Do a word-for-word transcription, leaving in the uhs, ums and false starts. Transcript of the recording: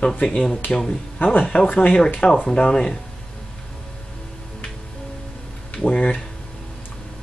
Don't think you're gonna kill me. How the hell can I hear a cow from down here? Weird.